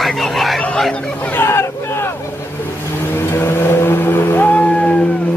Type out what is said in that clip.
Got him, go!